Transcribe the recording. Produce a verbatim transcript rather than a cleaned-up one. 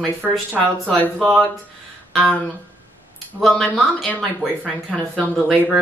My first child, so I vlogged. Um, well, my mom and my boyfriend kind of filmed the labor.